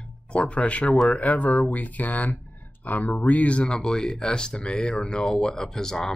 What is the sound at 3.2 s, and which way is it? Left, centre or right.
Speech, left.